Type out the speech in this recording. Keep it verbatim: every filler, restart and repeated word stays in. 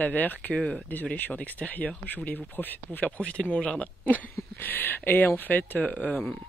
S'avère que, désolée, je suis en extérieur, je voulais vous, vous faire profiter de mon jardin. Et en fait, euh,